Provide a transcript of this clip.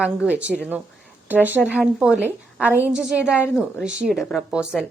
പങ്കുവച്ചിരുന്നു. Treasure hunt പോലെ arrange ചെയ്തായിരുന്നു ഋഷിയുടെ പ്രപ്പോസൽ.